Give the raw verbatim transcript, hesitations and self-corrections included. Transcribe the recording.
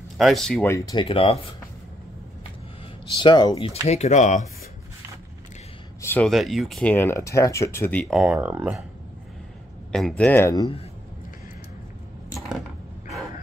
I see why you take it off. So you take it off so that you can attach it to the arm. And then